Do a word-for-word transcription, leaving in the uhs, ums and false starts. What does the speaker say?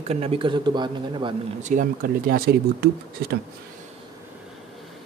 करना भी कर सकते हो, बाद में करना बाद में करना। सीधा हम कर लेते हैं यहाँ से reboot to system.